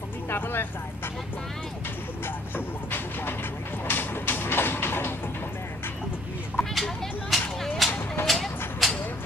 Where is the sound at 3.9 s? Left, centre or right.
Left.